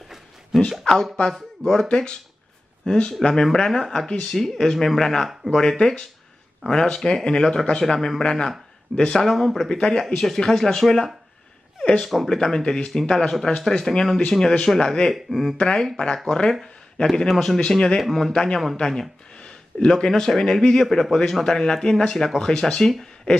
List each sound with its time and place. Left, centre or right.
0.7 s speech: centre
5.6 s speech: centre
9.2 s speech: centre
9.8 s speech: centre
12.0 s speech: centre
12.3 s speech: centre
15.5 s speech: centre
17.3 s speech: centre
18.3 s speech: centre